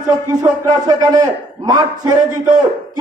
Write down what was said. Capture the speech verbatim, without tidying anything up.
কৃষকরা সেখানে মাঠ ছেড়ে দিত।